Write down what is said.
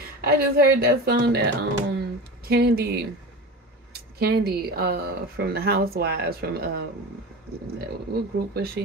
I just heard that song that Kandi from the Housewives, from what group was she?